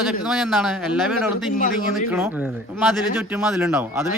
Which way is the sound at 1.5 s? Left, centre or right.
Left.